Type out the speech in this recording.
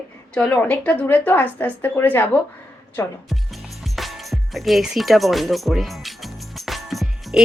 চলো, অনেকটা দূরে তো, আস্তে আস্তে করে যাব। চলো আগে এসিটা বন্ধ করে।